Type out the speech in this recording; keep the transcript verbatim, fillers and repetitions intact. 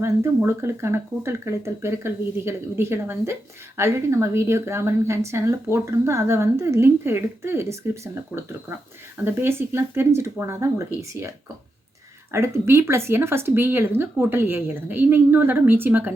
வந்து முழுக்களுக்கான கூட்டல், கழித்தல், பெருக்கல் விதிகள் விதிகளை வந்து ஆல்ரெடி நம்ம video grammar in hand சேனலில் போட்டிருந்தோம். அதை வந்து லிங்க்கை எடுத்து டிஸ்கிரிப்ஷனில் கொடுத்துருக்குறோம். அந்த பேசிக்லாம் தெரிஞ்சுட்டு போனால் தான் உங்களுக்கு ஈஸியாக இருக்கும். அடுத்து பி ப்ளஸ் ஏன்னா ஃபஸ்ட்டு பி எழுதுங்க, கூட்டல் ஏ எழுதுங்க. இன்னும் இன்னொரு தடவை மீச்சியமாக.